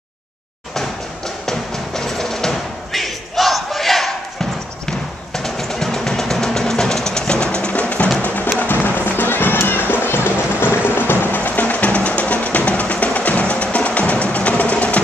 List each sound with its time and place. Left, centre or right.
0.7 s music: centre; by 8.1 s left
8.5 s music: left